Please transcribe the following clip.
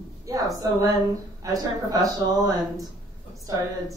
Yeah, so when I turned professional and started